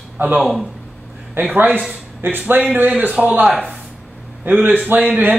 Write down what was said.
alone. And Christ explained to him his whole life. He would explain to him